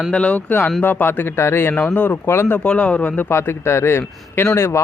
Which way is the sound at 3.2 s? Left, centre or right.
Left.